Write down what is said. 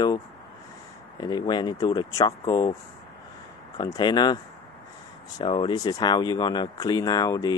And it went into the charcoal container. So this is how you're gonna clean out the